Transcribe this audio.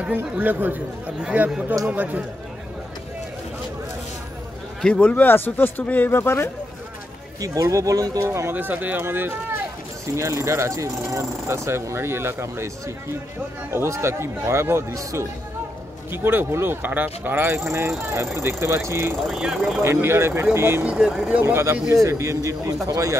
এখন উল্লেখ হয়েছে। আর ভিতরে আর কত লোক আছে। কি বলবে আশুতোষ তুমি এই ব্যাপারে? কি বলবো বলুন তো, আমাদের সাথে আমাদের সিনিয়র লিডার আছে মোহাম্মদ মুক্তার সাহেব, ওনারই এলাকা আমরা এসেছি। কি অবস্থা, কি ভয়াবহ দৃশ্য, কি করে হলো, কারা কারা এখানে তো দেখতে পাচ্ছি এনডিআরএফ এর টিম, কলকাতা পুলিশের ডিএমজির টিম সবাই।